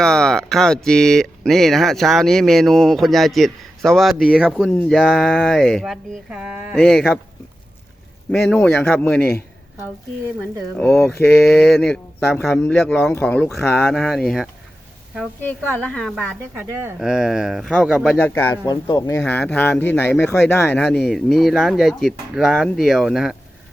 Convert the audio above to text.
ก็ข้าวจีนี่นะฮะเช้านี้เมนูคุณยายจิต สวัสดีครับคุณยาย สวัสดีค่ะ นี่ครับ เมนูอย่างครับมือนี่ เขากี้เหมือนเดิม โอเคนี่ตามคำเรียกร้องของลูกค้านะฮะนี่ฮะ เขากี้ก้อนละ5 บาทเด้อค่ะเด้อ เข้ากับบรรยากาศฝนตกนี่หาทานที่ไหนไม่ค่อยได้นะฮะนี่ มีร้านยายจิตร้านเดียวนะฮะ